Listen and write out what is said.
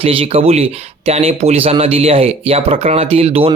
असल्याची कबुली त्याने पोलिसांना दिली आहे. या प्रकरणातील दोन.